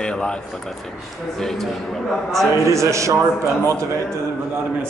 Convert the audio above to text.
Alive, but I think they're doing well. So it is a sharp and motivated Vladimir.